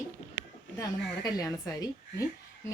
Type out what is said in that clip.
ഇതാണ് നമ്മുടെ കല്യാണ സാരി. ഇനി.